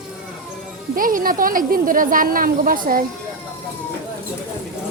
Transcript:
দেখি না তো অনেক দিন ধরে যান না আমগো বাসায়।